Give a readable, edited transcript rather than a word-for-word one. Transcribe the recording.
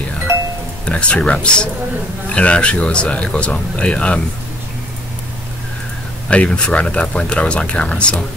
The next 3 reps, and it actually goes well. I even forgot at that point that I was on camera, so.